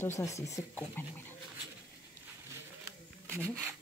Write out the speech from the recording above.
Entonces así se comen, miren. ¿Ven?